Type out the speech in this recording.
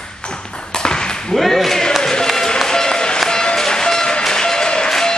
Oui.